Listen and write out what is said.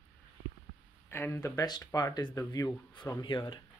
And the best part is the view from here.